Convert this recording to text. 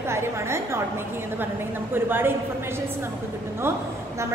കാര്യമാണ് not making എന്ന് പറഞ്ഞിട്ടുണ്ടെങ്കിൽ. നമുക്ക് ഒരുപാട് ഇൻഫർമേഷൻസ് നമുക്ക് കിട്ടുന്നു. നമ്മുടെ